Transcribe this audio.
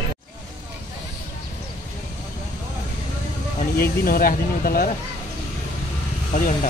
अनि एक दिन हो राखिदिने उता लगेर कति घन्टा?